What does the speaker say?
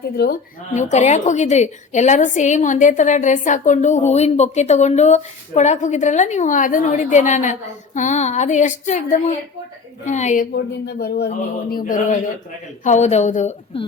ಇದ್ರು, ನೀವು ಕರಿಯಾಕ್ ಹೋಗಿದ್ರಿ. ಎಲ್ಲಾರು ಸೇಮ್ ಒಂದೇ ತರ ಡ್ರೆಸ್ ಹಾಕೊಂಡು ಹೂವಿನ ಬೊಕ್ಕೆ ತಗೊಂಡು ಕೊಡಾಕ್ ಹೋಗಿದ್ರಲ್ಲ ನೀವು, ಅದು ನೋಡಿದ್ದೆ ನಾನು. ಹಾ, ಅದು ಎಷ್ಟು ಎಕ್ದಮ್. ಹಾ, ಏರ್ಪೋರ್ಟ್ ದಿಂದ ಬರುವಾಗ ನೀವು ಬರುವಾಗ, ಹೌದೌದು.